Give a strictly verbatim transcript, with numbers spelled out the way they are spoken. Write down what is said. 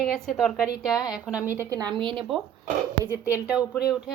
গেছে তরকারিটা, এখন আমি এটাকে নামিয়ে নেব। এই যে তেলটা উপরে উঠে।